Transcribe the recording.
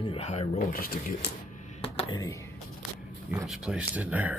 I need a high roll just to get any units placed in there.